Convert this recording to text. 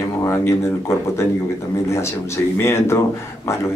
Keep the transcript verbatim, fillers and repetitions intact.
Tenemos a alguien del cuerpo técnico que también les hace un seguimiento, más los